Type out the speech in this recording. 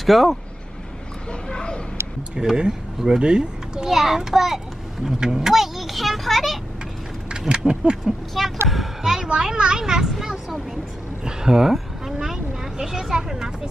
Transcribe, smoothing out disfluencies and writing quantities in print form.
Go. Okay, ready? Yeah, but wait, you can't put it? You can't put. Daddy, why my mouth smells so minty? Huh? Why my mouth? You should said her mouth is.